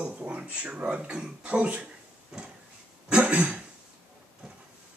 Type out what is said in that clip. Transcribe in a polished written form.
Sherrod Composer.